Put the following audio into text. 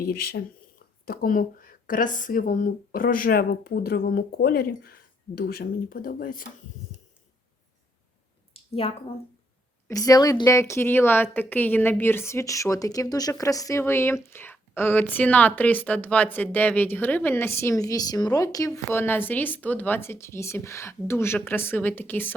Більше. В такому красивому рожево-пудровому кольорі. Дуже мені подобається. Як вам? Взяли для Кирила такий набір світшотиків дуже красивий. Ціна 329 гривень на 7-8 років, на зріст 128. Дуже красивий такий.